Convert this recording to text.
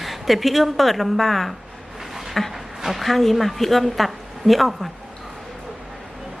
แต่พี่เอื้อมเปิดลำบาก อ่ะ เอาข้างนี้มา พี่เอื้อมตัดนี้ออกก่อน